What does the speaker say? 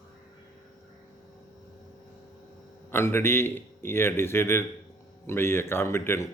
Already decided by a competent.